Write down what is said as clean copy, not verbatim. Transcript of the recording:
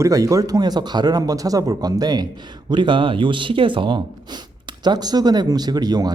우리가 이걸 통해서 가를 한번 찾아볼 건데, 우리가 이 식에서 짝수근의 공식을 이용하면